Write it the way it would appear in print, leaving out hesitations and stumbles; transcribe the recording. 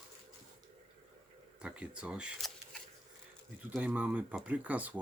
Takie coś. I tutaj mamy papryka.